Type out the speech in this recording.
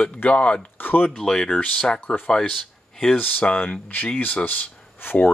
That God could later sacrifice his son Jesus for